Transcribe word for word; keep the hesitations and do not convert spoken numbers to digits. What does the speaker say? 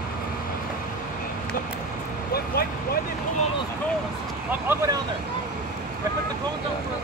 Why, why, why they pull all those cones? I'll, I'll go down there. I put the cones up for.